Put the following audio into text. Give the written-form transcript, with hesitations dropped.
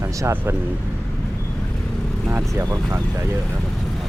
ต่างชาติเพิ่น มาท่ຽວค่อนข้างจะเยอะนะท่านผู้ชมครับ.